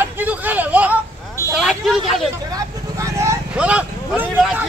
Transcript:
की दुकान है वो, शराब की दुकान है। शराब की दुकान है। बोलो।